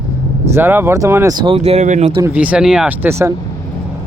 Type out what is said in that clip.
যারা বর্তমানে সৌদি আরবে নতুন ভিসা নিয়ে আসতেছেন।